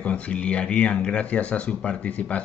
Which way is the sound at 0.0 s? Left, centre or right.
Left.